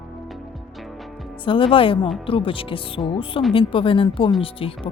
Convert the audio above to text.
Заливаємо трубочки соусом, він повинен повністю їх